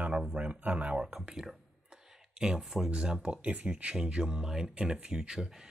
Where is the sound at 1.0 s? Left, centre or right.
Right.